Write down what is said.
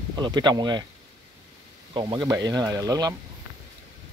Đó là phía trong mọi người. Còn mấy cái bệ như thế này là lớn lắm.